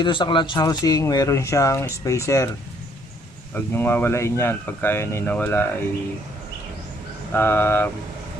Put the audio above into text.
Dito sa clutch housing, meron siyang spacer. Huwag nyo mawalain yan. Pagka yan ay nawala ay